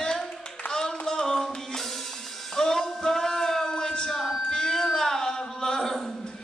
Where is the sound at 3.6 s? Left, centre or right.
Left.